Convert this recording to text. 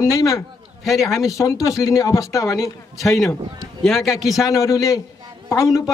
भन्दैमा फेरि हामी सन्तोष लिने अवस्था भने छैन। यहाँका किसानहरूले पाउनु।